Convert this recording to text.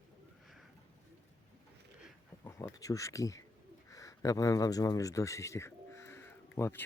O, łapciuszki. Ja powiem wam, że mam już dosyć tych łapciuszków.